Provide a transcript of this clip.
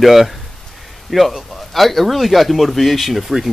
You know, I really got the motivation to freaking